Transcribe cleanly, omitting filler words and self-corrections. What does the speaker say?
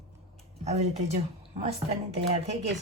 આવી રીતે જો મસ્તની તૈયાર થઈ ગઈ છે.